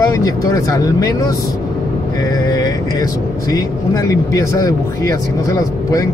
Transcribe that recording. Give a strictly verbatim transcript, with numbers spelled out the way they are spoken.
De inyectores, al menos eh, eso, ¿sí? Una limpieza de bujías, si no se las pueden.